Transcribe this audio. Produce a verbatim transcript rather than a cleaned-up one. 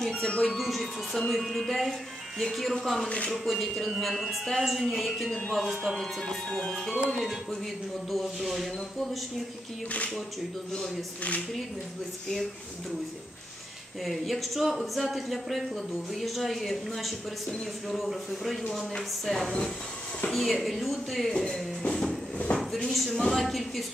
Байдужістю самих людей, які роками не проходять рентген-обстеження, які недбало ставляться до свого здоров'я, відповідно до здоров'я навколишніх, які їх оточують, до здоров'я своїх рідних, близьких, друзів. Якщо взяти для прикладу, виїжджають наші пересувні флюорографи в райони, в села, і люди, верніше, мала кількість